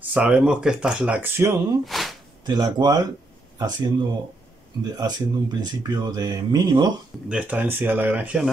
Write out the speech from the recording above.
Sabemos que esta es la acción de la cual, haciendo un principio de mínimo de esta densidad lagrangiana,